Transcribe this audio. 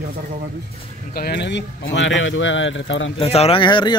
Nunca había venido aquí. Vamos arriba que tú veas el restaurante. El restaurante es arriba.